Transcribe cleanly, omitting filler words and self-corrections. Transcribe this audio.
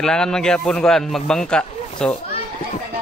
Kailangan man gyapon kuan magbangka. So.